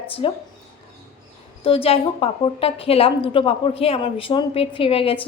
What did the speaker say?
যাচ্ছিলো। তো যাই হোক, পাঁপড়টা খেলাম, দুটো পাঁপড় খেয়ে আমার ভীষণ পেট ফেঁপে গেছে।